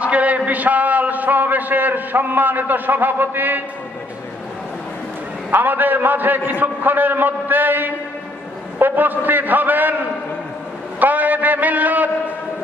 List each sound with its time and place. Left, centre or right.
0.0 s a sound: right
0.5 s a man's voice: right
5.5 s a man's voice: right
11.0 s a man's voice: right